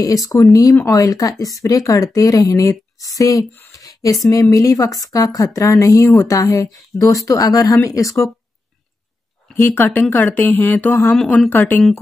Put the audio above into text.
इसको नीम ऑयल का स्प्रे करते रहने से इसमें मिलीबग्स का खतरा नहीं होता है। दोस्तों, अगर हम इसको ही कटिंग करते हैं तो हम उन कटिंग।